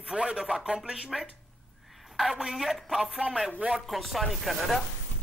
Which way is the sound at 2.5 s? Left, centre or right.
Centre.